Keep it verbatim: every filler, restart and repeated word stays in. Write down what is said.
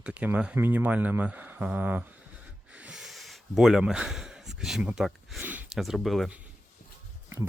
Такими мінімальними а, болями, скажімо так, зробили.